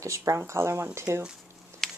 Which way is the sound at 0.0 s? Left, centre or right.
Right.